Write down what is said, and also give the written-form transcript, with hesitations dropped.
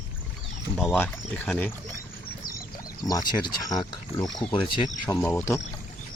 বাবা এখানে মাছের ঝাঁক লক্ষ্য করেছে সম্ভবত।